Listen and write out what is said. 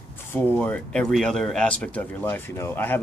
For every other aspect of your life, you know, I have